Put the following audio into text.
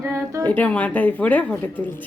এটা মাথায় পরে ফটো তুলছে।